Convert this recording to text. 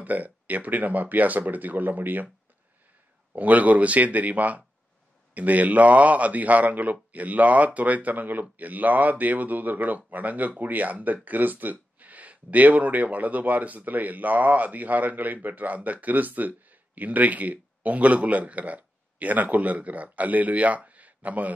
எப்படி நம்ம அபியாசப்படுத்தி கொள்ள முடியும்? உங்களுக்கு ஒரு விஷயம் தெரியுமா? இந்த எல்லா அதிகாரங்களும் எல்லா துரைத்தனங்களும் எல்லா தேவதூதர்களும் வணங்கக்கூடிய அந்த கிறிஸ்து, தேவனுடைய வலது பாரிசத்துல எல்லா அதிகாரங்களையும் பெற்ற அந்த கிறிஸ்து இன்றைக்கு உங்களுக்குள்ள இருக்கிறார், எனக்குள்ள இருக்கிறார். அல்லேலூயா. நம்ம